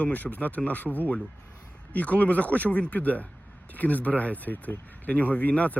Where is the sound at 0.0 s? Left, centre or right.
Left.